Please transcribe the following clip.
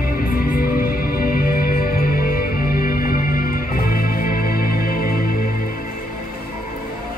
(no speech)